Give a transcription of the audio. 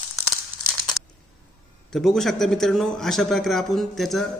तर बघू शकता मित्रांनो, अशा प्रकारे आपण त्याचा